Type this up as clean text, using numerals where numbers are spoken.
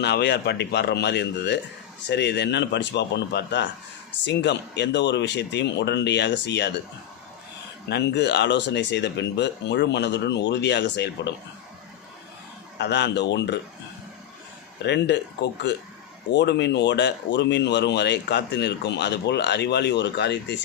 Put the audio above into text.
ஔவையார் பாட்டி பாடுற மாதிரி இருந்தது. சரி, இது என்னென்னு படித்து பார்ப்போம்னு பார்த்தா, சிங்கம் எந்த ஒரு விஷயத்தையும் உடனடியாக செய்யாது. நன்கு ஆலோசனை செய்த பின்பு முழு மனதுடன் உறுதியாக செயல்படும். அதான் அந்த ஒன்று. ரெண்டு, கொக்கு ஓடுமீன் ஓட உருமீன் வரும் வரை காத்து நிற்கும். அதுபோல் அறிவாளி ஒரு காரியத்தை.